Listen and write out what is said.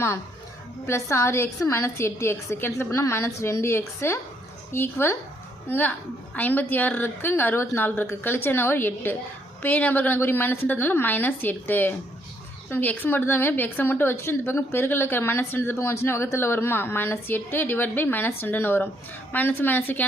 Plus ஆறு X minus எட்டு X cancel பண்ணால் மைனஸ் ரெண்டு எக்ஸு ஈக்குவல் இங்கே 56 இருக்குது, இங்கே 64 இருக்குது. கழிச்சா என்ன வரும்? எட்டு. பெரிய நம்பர் கணக்கு மைனஸ்ன்றதுனால மைனஸ் எட்டு. நமக்கு எக்ஸ் மட்டும் தான் வேணும். இப்போ எக்ஸை மட்டும் வச்சுட்டு இந்த பக்கம் பெருக்கல் இருக்கிற மைனஸ் ரெண்டு இந்த பக்கம் வந்துச்சுன்னா வகுத்தில் வருமா? Minus எட்டு divide by minus ரெண்டுன்னு வரும். Minus minus.